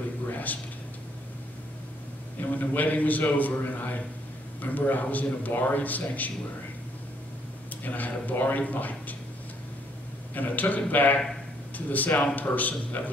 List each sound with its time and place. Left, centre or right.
0.3 s a sound: left
2.5 s a man's voice: left
7.8 s a man's voice: left
10.3 s a man's voice: left